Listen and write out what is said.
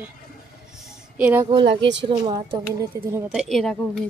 এর আগেও লাগিয়েছিল মা, তো হলুদে ধনে পাতা এর আগেও হয়েছে।